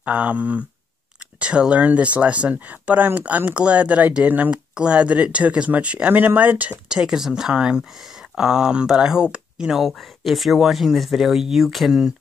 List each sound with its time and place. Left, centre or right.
0.0 s speech: centre
6.9 s speech: centre